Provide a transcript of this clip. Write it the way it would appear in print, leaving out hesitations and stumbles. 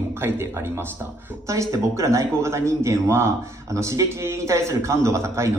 も書いてありました。対して僕ら内向型人間は、刺激に対する感度が高いの